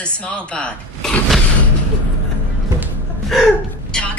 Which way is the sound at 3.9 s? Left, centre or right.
Centre.